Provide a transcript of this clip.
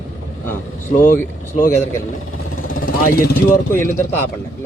స్లోగా ఎదరికి వెళ్ళండి. ఆ ఎడ్జ్ వరకు వెళ్ళిన తర్వాత ఆపండి.